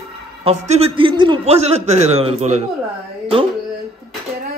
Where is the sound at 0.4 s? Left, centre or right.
Centre.